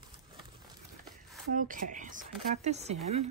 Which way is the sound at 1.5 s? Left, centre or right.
Right.